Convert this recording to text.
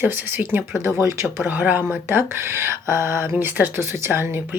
Всесвітня продовольча програма, так, Міністерство соціальної політики.